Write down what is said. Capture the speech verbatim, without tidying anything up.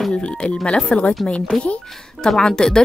الملف لغاية ما ينتهي. طبعا تقدري.